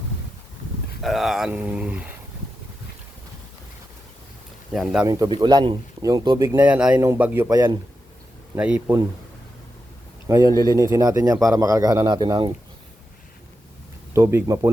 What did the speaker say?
Ayan. Yan, daming tubig ulan. Yung tubig na yan ay nung bagyo pa yan. Naipon. Ngayon lilinisin natin yan para makargahan na natin ng tubig, mapuno.